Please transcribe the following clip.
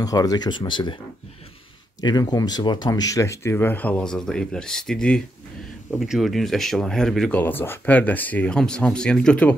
Xaricə köçməsidir. Evin kombisi var, tam işləkdir və hal-hazırda evlər istidir. Və bu gördüyünüz əşyaların hər biri qalacaq. Pərdəsi, hamısı, hamısı. Yəni götürüb.